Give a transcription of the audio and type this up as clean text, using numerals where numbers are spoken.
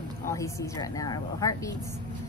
All he sees right now are little heartbeats.